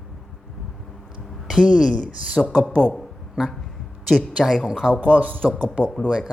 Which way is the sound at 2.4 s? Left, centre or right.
Centre.